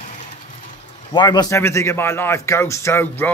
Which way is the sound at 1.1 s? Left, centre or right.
Centre.